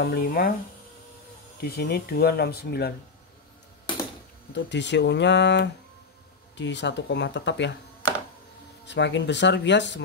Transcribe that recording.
65, di sini 269. Untuk DCO nya di 1, tetap ya. Semakin besar bias.